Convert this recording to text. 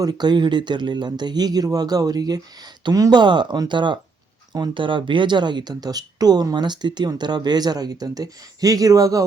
ಅವ್ರಿಗೆ ಕೈ ಹಿಡಿತಿರಲಿಲ್ಲ ಅಂತೆ. ಹೀಗಿರುವಾಗ ಅವರಿಗೆ ತುಂಬ ಒಂಥರ ಒಂಥರ ಬೇಜಾರಾಗಿತ್ತಂತೆ. ಅಷ್ಟು ಅವ್ರ ಮನಸ್ಥಿತಿ ಒಂಥರ ಬೇಜಾರಾಗಿತ್ತಂತೆ. ಹೀಗಿರುವಾಗ.